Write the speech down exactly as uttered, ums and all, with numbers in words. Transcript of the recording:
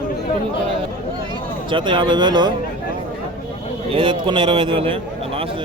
జత యాభై వేలు. ఏది ఎత్తుకున్న ఇరవై ఐదు వేలే లాస్ట్.